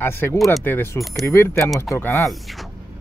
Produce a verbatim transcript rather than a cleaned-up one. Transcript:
Asegúrate de suscribirte a nuestro canal.